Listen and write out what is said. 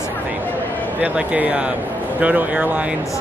Themed. They had like a Dodo Airlines.